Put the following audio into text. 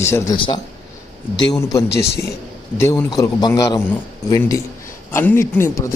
చేశారు తెలుసా? దేవుని పనిచేసి దేవుని కొరకు బంగారమును, వెండి అన్నిటినీ ప్రతి.